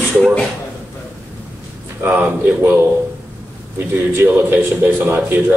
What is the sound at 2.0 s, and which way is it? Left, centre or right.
Speech, right.